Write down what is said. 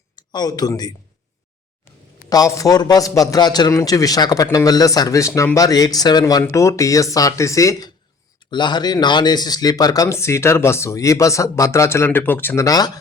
అవుతుంది. Top 4 bus Bhadrachalam నుంచి విశాఖపట్నం వెళ్ళే service number 8712 TSRTC Lahari non AC sleeper cum seater bus. ఈ బస్ భద్రాచలం డిపోకి చెందిన.